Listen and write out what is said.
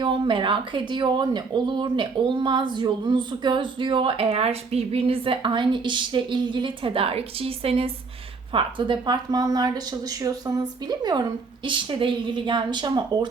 Merak ediyor, ne olur ne olmaz, yolunuzu gözlüyor. Eğer birbirinize aynı işle ilgili tedarikçiyseniz, farklı departmanlarda çalışıyorsanız, bilemiyorum, işle de ilgili gelmiş ama.